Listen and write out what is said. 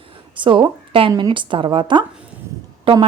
So 10 minutes తర్వాత.